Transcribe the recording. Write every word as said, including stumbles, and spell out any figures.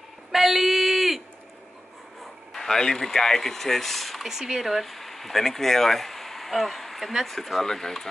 Melly! Hi lieve kijkertjes. Is hij weer hoor. Ben ik weer hoor. Oh, ik heb net... Ziet er wel leuk uit.